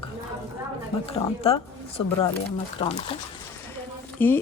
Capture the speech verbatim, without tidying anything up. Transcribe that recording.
Macrantha, Sobralia macrantha. І.